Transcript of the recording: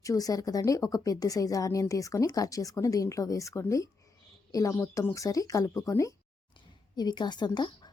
చూసారు కదండి, ఒక పెద్ద సైజు ఆనియన్ తీసుకొని కట్ చేసుకొని దీంట్లో వేసుకోండి. ఇలా మొత్తం ఒకసారి కలుపుకొని ఇవి కాస్తంత.